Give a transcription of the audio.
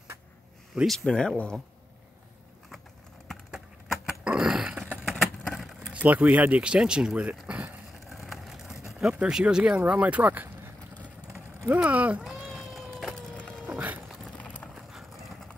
At least been that long. It's lucky we had the extensions with it. Oh, there she goes again, around my truck. Ah.